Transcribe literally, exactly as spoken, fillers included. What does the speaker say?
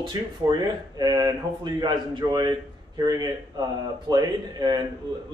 Toot for you, and hopefully you guys enjoy hearing it uh, played and.